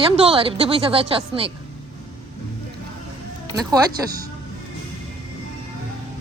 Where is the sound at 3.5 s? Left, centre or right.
Centre.